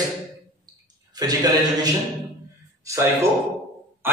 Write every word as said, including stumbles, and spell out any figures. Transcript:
Physical education, psycho.